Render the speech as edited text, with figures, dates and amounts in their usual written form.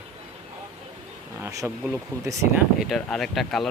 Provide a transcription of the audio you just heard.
সবগুলো খুলতেছি না, এটার আরেকটা কালার।